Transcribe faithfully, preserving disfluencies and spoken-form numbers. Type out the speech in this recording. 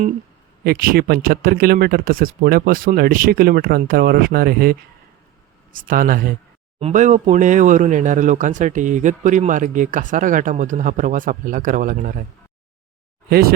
एकशे पंच्याहत्तर किलोमीटर तसेच पुण्यापासून अडीचशे किलोमीटर अंतरावर असणारे हे स्थान आहे. मुंबई व पुणेवरून येणाऱ्या लोकांसाठी इगतपुरी मार्गे कसारा घाटामधून हा प्रवास आपल्याला करावा लागणार आहे. हे.